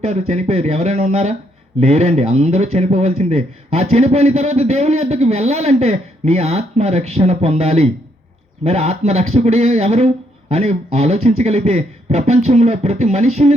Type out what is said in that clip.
చనిపోయారు. ఎవరైనా ఉన్నారా? లేరండి. అందరూ చనిపోవాల్సిందే. ఆ చనిపోయిన తర్వాత దేవుని యొద్దకు వెళ్ళాలంటే నీ ఆత్మ రక్షణ పొందాలి. మరి ఆత్మరక్షకుడు ఎవరు అని ఆలోచించగలిగితే ప్రపంచంలో ప్రతి మనిషిని.